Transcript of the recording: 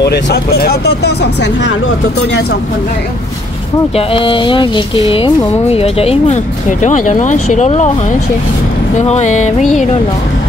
เอาโตโต้250,000ลูกโตโต้ใหญ่สองคนได้ Ô chợ em kỳ kỳ mà mua giờ cho ít mà giờ chỗ mà cho nó xí lo lo hả xí nếu không em phải gì đâu nó.